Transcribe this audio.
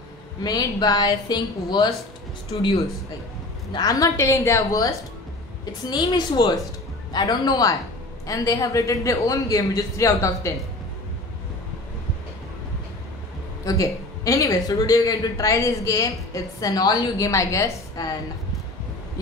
Made by, I think, Worst Studios. Like, I'm not telling they are worst. Its name is Worst. I don't know why. And they have rated their own game, which is 3 out of 10. Okay. Anyway, so today we're going to try this game. It's an all new game, I guess. And